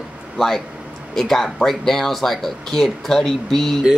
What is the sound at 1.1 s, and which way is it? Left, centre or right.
Speech, centre.